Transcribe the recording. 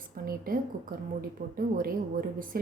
பண்ணிவிட்டு குக்கர் மூடி போட்டு ஒரே ஒரு விசில்.